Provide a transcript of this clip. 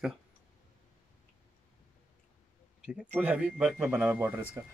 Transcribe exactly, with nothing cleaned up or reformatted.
ठीक है, full heavy work में बना हुआ बॉर्डर इसका।